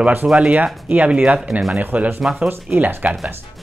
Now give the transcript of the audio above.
Probar su valía y habilidad en el manejo de los mazos y las cartas.